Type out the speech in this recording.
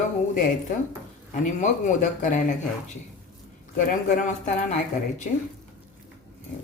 होऊ द्यायचं आणि मग मोदक करायला घ्यायचे. गरम गरम असताना नाही करायचे.